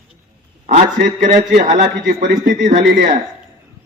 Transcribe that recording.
आज शेतकऱ्याची हालाखीची परिस्थिती झालेली आहे.